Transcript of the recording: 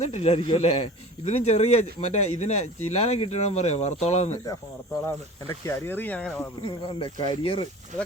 ില്ലായിരിക്കും അല്ലേ? ഇതിനും ചെറിയ മറ്റേ ഇതിനെ ചില്ലാനെ കിട്ടണം പറയാ വറുത്തോളാന്ന്. പുറത്തോളാന്ന്. എന്റെ കരിയർ ഞാൻ അങ്ങനെ കരിയർ.